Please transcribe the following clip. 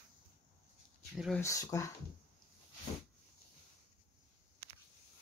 이럴 수가.